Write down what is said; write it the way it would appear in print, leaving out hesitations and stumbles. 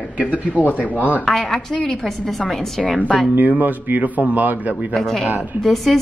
Give the people what they want. I actually already posted this on my Instagram, but the new most beautiful mug that we've ever had. This is